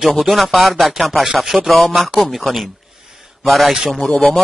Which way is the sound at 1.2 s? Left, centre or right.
Centre.